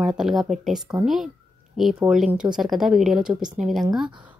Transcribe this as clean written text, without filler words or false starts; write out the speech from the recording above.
మడతలుగా పెట్టేసుకొని ఈ ఫోల్డింగ్ చూసారు కదా, వీడియోలో చూపిస్తున్న విధంగా.